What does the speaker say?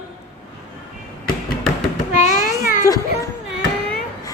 แม่อย่าเพิ่งนะ